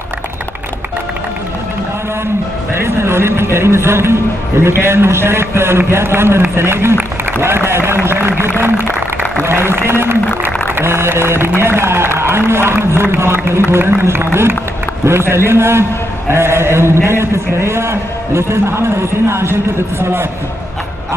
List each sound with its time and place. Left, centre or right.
2.7 s a man's voice: right